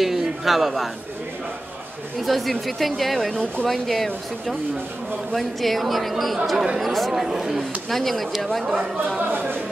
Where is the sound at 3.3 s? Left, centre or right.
Left.